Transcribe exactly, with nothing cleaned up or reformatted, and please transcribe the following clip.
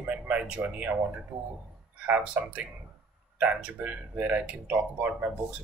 My journey. I wanted to have something tangible where I can talk about my books.